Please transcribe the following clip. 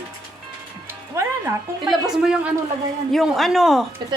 Wala na. Kung may Ilabas mo yung ano, lagayan. Yung ano. Ito.